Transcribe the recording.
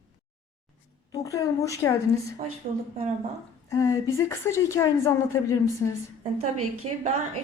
Doktor hanım, hoş geldiniz. Hoş bulduk, merhaba. Bize kısaca hikayenizi anlatabilir misiniz? Tabii ki ben